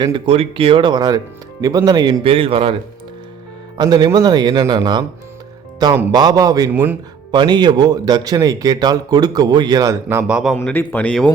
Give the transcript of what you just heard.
2 கோரிக்கையோடு வராரு, நிபந்தனையின் பேரில் வராரு. அந்த நிபந்தனை என்னென்னா, தாம் பாபாவின் முன் பணியவோ தட்சணை கேட்டால் கொடுக்கவோ இயலாது. நான் பாபா முன்னாடி பணியவும்